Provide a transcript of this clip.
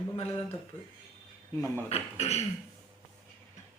நம்ம மேலே தான் தப்பு. நம்மளை தப்பு.